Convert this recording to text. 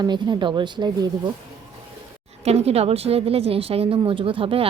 আমি এখানে ডবল সেলাই দিয়ে দিব, কেন কি ডবল সেলাই দিলে জিনিসটা কিন্তু মজবুত হবে।